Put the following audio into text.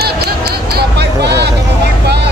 Papai paga, mamãe paga.